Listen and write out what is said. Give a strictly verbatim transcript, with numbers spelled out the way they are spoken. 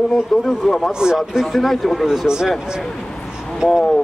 の努力はまずやってきてないってことですよね。もう。